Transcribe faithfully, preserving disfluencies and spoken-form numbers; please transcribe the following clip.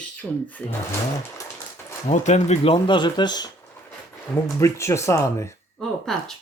Szczuncy. Aha. No ten wygląda, że też mógł być ciosany. O, patrz.